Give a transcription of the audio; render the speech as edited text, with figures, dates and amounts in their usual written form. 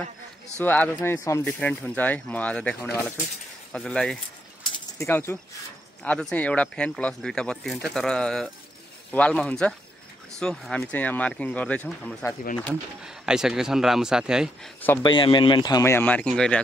So आज चाहिँ some different हुन्छ है, म आज देखाउनेवाला छु, हजुरलाई सिकाउँछु। आज चाहिँ एउटा फ्यान प्लस दुईटा बत्ती हुन्छ, तर वालमा हुन्छ। सो हामी चाहिँ यहाँ मार्किङ गर्दैछौँ, हाम्रो साथी पनि छन्, आइसकेको छन् रामु साथी है। सबै यहाँ मेन मेन ठाउँमा यहाँ मार्किङ गरिरहेको।